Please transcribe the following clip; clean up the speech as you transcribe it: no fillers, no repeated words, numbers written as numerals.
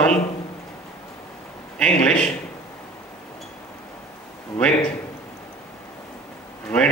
English with.